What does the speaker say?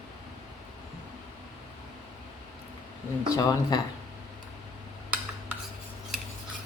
1 ช้อนค่ะ